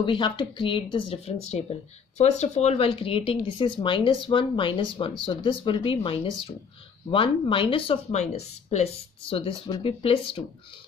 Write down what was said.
We have to create this difference table. First of all, while creating, this is minus 1 minus 1. So this will be minus 2. 1 minus of minus plus. So this will be plus 2.